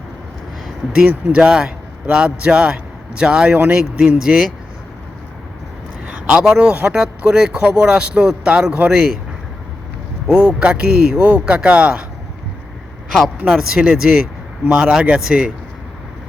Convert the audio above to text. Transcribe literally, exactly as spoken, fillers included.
দিন যায়, রাত যায়, যায় অনেক দিন যে। আবারও হঠাৎ করে খবর আসলো তার ঘরে, ও কাকি, ও কাকা, আপনার ছেলে যে মারা গেছে।